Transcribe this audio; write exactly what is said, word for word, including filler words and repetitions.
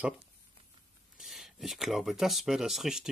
Shop. Ich glaube, das wäre das Richtige.